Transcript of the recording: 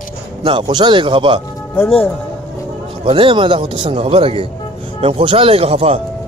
نه، خوشاله یې که خفه؟ نه. خفه نه یم، دا خو ته څنګه خبره کوې؟ وایم خوشاله یې که خفه؟